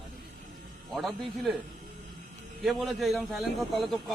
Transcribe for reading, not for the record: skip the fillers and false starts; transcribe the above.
Order দিয়েছিলে? কে বলেছে এরকম সাইলেন্সার? তাহলে তো।